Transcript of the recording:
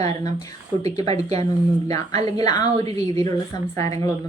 കാരണം കുട്ടിക്ക് പഠിക്കാനൊന്നുമില്ല, അല്ലെങ്കിൽ ആ ഒരു രീതിയിലുള്ള സംസാരങ്ങളൊന്നും.